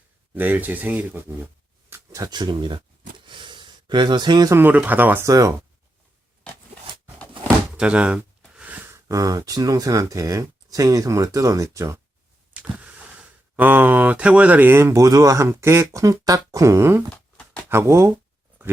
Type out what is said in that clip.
내일 제 생일이거든요. 자축입니다. 그래서 생일 선물을 받아왔어요. 짜잔. 친동생한테 생일 선물을 뜯어냈죠. 태고의 달인 모두와 함께 콩딱콩 하고.